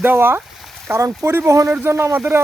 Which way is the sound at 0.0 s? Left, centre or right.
Right.